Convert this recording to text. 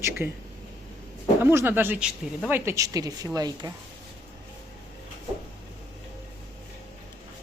А можна навіть 4. Давайте 4 філейки.